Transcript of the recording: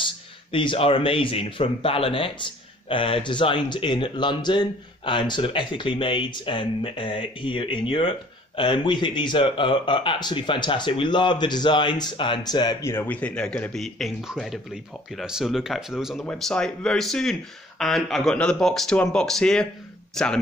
These are amazing, from Ballonet, designed in London and sort of ethically made here in Europe. And we think these are absolutely fantastic. We love the designs, and you know, we think they're going to be incredibly popular. So look out for those on the website very soon. And I've got another box to unbox here. It's